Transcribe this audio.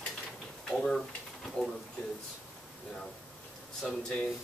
Older kids, you know, 17.